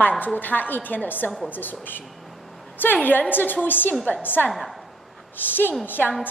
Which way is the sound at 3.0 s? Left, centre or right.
Left.